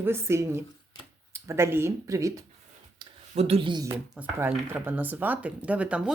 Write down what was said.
Ви сильні. Водолії, привіт. Водолії, вас правильно треба називати. Де ви там?